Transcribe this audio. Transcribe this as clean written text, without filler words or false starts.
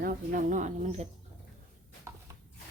เนาะพี่น้องเนาะอันนี้มันก็